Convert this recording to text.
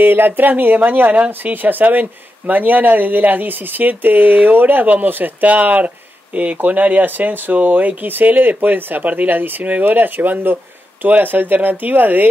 La Trasmi de mañana, ¿sí? Ya saben, mañana desde las 17 horas vamos a estar con Área Ascenso XL, después a partir de las 19 horas llevando todas las alternativas de